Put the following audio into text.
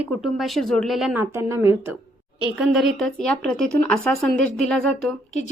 कुटुंबाशी जोडलेल्या नात्यांना मिळतं. एकंदरीतच या प्रथेतून असा संदेश दिला जातो की.